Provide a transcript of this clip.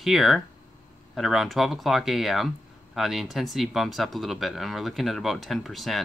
Here, at around 12 o'clock a.m., the intensity bumps up a little bit, and we're looking at about 10%.